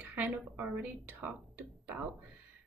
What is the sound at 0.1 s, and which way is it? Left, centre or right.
A woman's voice, right.